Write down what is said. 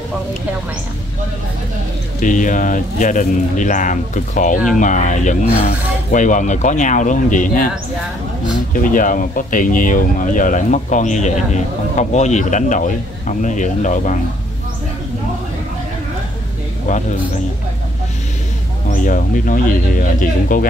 Con đi theo mẹ. Thì gia đình đi làm cực khổ nhưng mà vẫn quay vào người có nhau đúng không chị ha? Dạ. Chứ bây giờ mà có tiền nhiều mà bây giờ lại mất con như vậy thì không có gì mà đánh đổi, không có gì đánh đổi bằng. Quá thương cả nhà. Thôi giờ không biết nói gì thì chị cũng cố gắng.